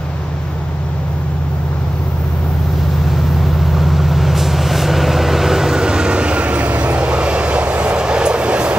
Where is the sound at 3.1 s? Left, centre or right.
Centre.